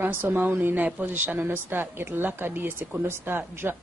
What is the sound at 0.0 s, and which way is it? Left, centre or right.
A woman's voice, right.